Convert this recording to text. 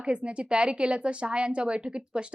खेचण्याची तयारी केल्याचं शहा यांच्या बैठकीत स्पष्ट.